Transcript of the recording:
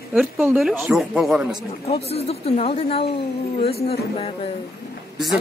Өрт болду беле? Жок, болгон эмес. Коопсуздуктун алдын алуу өзүңөр баягы. Биздин.